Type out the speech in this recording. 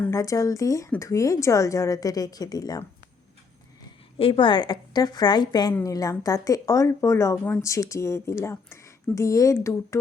ঠান্ডা জল দিয়ে ধুয়ে জল ঝরাতে রেখে দিলাম। এবার একটা ফ্রাই প্যান নিলাম, তাতে অল্প লবণ ছিটিয়ে দিলাম। দিয়ে দুটো।